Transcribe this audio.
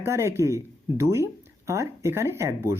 1 আর 1 2, আর এখানে 1 বসবে।